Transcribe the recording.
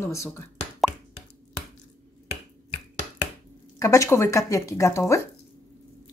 Сока. Кабачковые котлетки готовы.